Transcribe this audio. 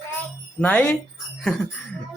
नाही.